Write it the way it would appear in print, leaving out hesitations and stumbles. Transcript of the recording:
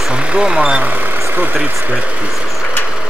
Он дома 135 тысяч.